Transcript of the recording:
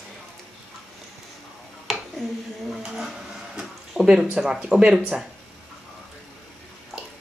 Obě ruce, Várti, obě ruce.